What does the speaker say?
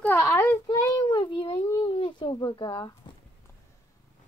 I was playing with you and you little bugger.